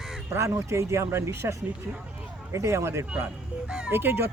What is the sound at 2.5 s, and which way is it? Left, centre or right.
Speech, right.